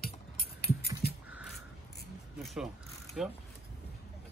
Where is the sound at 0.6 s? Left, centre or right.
Left.